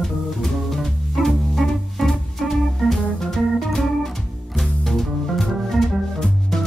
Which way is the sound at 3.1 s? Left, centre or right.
Centre.